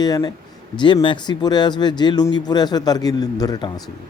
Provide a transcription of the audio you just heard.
জানে, যে ম্যাক্সি পরে আসবে, যে লুঙ্গি পরে আসবে, তার কি ধরে টানা শুরু।